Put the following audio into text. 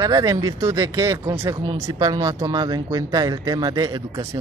En virtud de que el Concejo Municipal no ha tomado en cuenta el tema de educación.